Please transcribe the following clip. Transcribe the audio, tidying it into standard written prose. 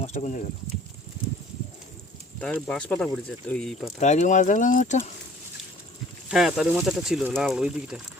মাছটা কোন জায়গায় গেল? তার বাঁশ পাতা পড়েছে, ওই পাতা। তারই মাছ দেখলাম একটা। হ্যাঁ, তার মাথাটা ছিল লাল ওই দিকটা।